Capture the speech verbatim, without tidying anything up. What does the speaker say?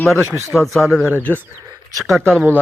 Bunları da şimdi salı vereceğiz. Çıkartalım onları.